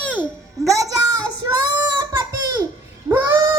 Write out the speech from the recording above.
गजाश्वपती.